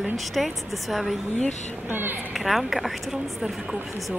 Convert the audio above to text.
Lunchtijd, dus we hebben hier aan het kraampje achter ons, daar verkopen ze zo.